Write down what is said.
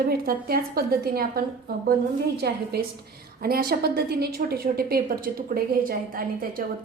भेटतात त्याच पद्धतीने आपण बनवून घ्यायची आहे पेस्ट. आणि अशा पद्धतीने छोटे छोटे पेपरचे तुकडे घ्यायचे आहेत आणि त्याच्यावर.